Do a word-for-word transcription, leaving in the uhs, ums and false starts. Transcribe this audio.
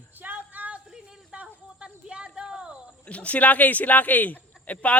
Shout out Renilda Hukutan Biado. Si Lucky, si Lucky. Eh, pa.